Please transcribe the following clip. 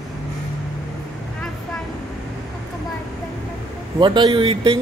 What are you eating?